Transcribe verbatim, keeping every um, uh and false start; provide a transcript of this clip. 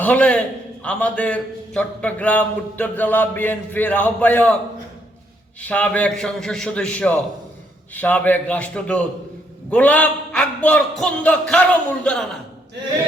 তাহলে আমাদের চট্টগ্রাম উত্তর জেলা বিএনপির আহ্বায়ক, সাবেক সংসদ সদস্য, সাবেক রাষ্ট্রদূত গোলাম আকবর খন্দকারও মূলধারা না।